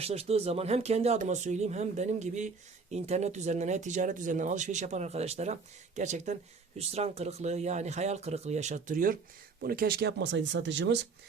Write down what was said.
Karşılaştığı zaman hem kendi adıma söyleyeyim hem benim gibi internet üzerinden, e-ticaret üzerinden alışveriş yapan arkadaşlara gerçekten hüsran kırıklığı, yani hayal kırıklığı yaşattırıyor. Bunu keşke yapmasaydı satıcımız.